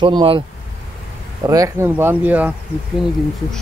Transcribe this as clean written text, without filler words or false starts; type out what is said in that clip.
Schon mal rechnen, wann wir mit Königin zu.